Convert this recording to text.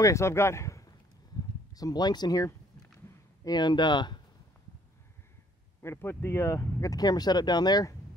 Okay, so I've got some blanks in here, and I'm gonna put the I got the camera set up down there.